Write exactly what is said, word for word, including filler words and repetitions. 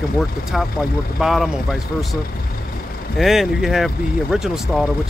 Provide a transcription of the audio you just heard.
Can work the top while you work the bottom, or vice versa. And if you have the original starter, which